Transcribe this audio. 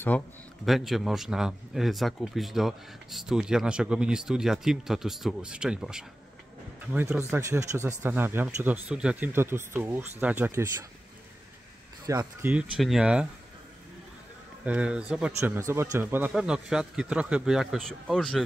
Co będzie można zakupić do studia, naszego mini studia Team Totus Tuus. Szczęść Boże. Moi drodzy, tak się jeszcze zastanawiam, czy do studia Team Totus Tuus dać jakieś kwiatki, czy nie. Zobaczymy, zobaczymy, bo na pewno kwiatki trochę by jakoś ożywiły.